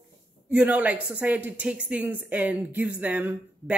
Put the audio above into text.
You know, like society takes things and gives them